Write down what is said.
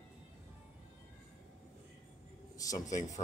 Something